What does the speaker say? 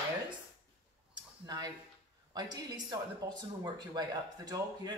Now, ideally start at the bottom and work your way up the dog. You don't